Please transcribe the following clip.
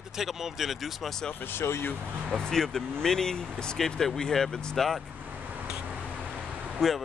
To take a moment to introduce myself and show you a few of the many Escapes that we have in stock. We have